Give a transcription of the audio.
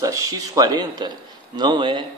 X40 não é